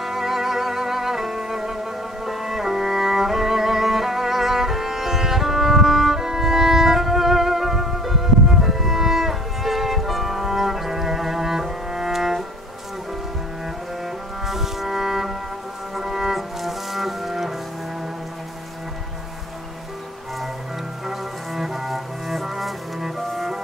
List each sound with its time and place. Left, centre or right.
0.0 s music: centre
14.4 s music: centre
21.1 s cello: centre